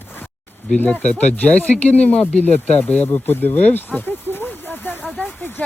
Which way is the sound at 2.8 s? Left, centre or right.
Left.